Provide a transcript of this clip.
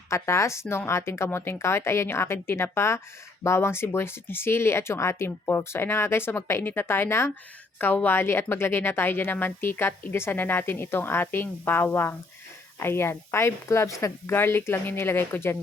Katas ng ating kamoteng kahoy. Ayan yung aking tinapa, bawang, sibuyas at yung sili at yung ating pork. So ayan na nga guys, so magpainit na tayo ng kawali at maglagay na tayo dyan ng mantika at igisa na natin itong ating bawang. Ayan, 5 cloves na garlic lang yung nilagay ko dyan.